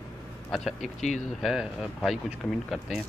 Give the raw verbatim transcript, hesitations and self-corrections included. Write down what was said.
अच्छा, एक चीज़ है, भाई कुछ कमेंट करते हैं।